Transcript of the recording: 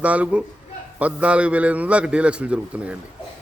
14,500 దాకా డీలక్స్లు జరుగుతున్నాయండి.